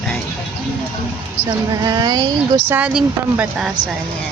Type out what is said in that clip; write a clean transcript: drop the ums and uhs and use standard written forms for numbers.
Ay. Sa may gusaling pambatasan. Yan.